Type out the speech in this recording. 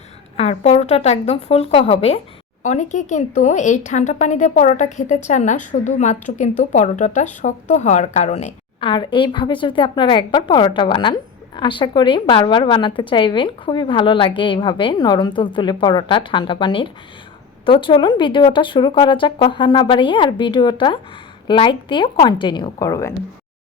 আর পরোটাটা একদম ফুলকো হবে। অনেকে কিন্তু এই ঠান্ডা পানি দিয়ে পরোটা খেতে চান না, শুধুমাত্র কিন্তু পরোটাটা শক্ত হওয়ার কারণে। আর এইভাবে যদি আপনারা একবার পরোটা বানান, আশা করি বারবার বানাতে চাইবেন। খুবই ভালো লাগে এইভাবে নরম তুলতুলে পরোটা ঠান্ডা পানির। তো চলুন ভিডিওটা শুরু করা যাক কথা না বাড়িয়ে, আর ভিডিওটা লাইক দিয়ে কন্টিনিউ করবেন।